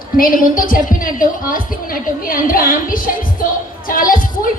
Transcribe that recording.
నేను ముందు చెప్పినట్టు, ఆస్తి ఉన్నట్టు, మీ అందరూ అంబిషన్స్తో చాలా స్కూల్.